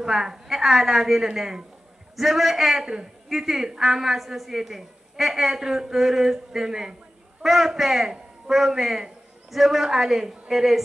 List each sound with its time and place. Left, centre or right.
0.0 s a woman's voice: centre